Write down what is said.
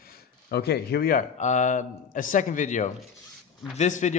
Okay, here we are. A second video. This video.